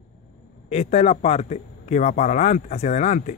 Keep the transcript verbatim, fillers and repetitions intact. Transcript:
Esta es la parte que va para adelante, hacia adelante.